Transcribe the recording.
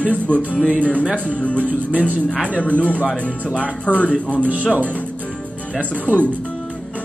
His book, Millionaire Messenger, which was mentioned, I never knew about it until I heard it on the show. That's a clue.